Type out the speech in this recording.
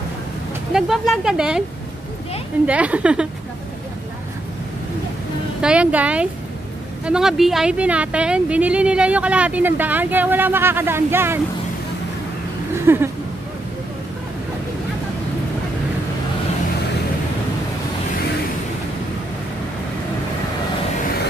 Nagba-vlog ka din? Hindi. Hindi. So ayan guys, ang mga VIP natin, binili nila yung kalahati ng daan, kaya wala makakadaan dyan.